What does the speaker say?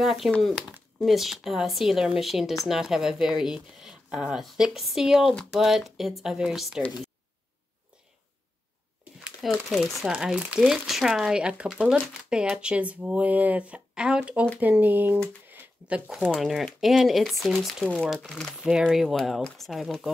Vacuum sealer machine does not have a very thick seal, but it's a very sturdy. Okay, so I did try a couple of batches without opening the corner, and it seems to work very well. So I will go